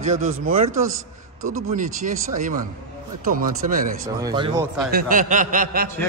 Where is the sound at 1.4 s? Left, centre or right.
Right.